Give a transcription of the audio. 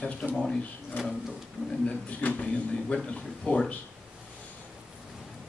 Testimonies, in the witness reports.